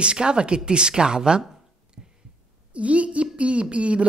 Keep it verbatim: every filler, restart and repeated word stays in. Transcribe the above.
Scava che ti scava, gli, i, i, i,